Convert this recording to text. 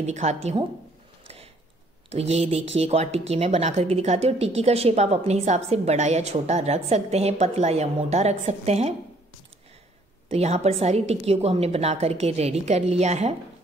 दिखाती हूँ। तो ये देखिए एक और टिक्की मैं बना करके दिखाती हूँ। टिक्की का शेप आप अपने हिसाब से बड़ा या छोटा रख सकते हैं, पतला या मोटा रख सकते हैं। तो यहाँ पर सारी टिक्कियों को हमने बना करके रेडी कर लिया है।